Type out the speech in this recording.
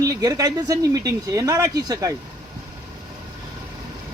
ગેરકાયદેસરની meeting છે, એ ના રાખી શકાય.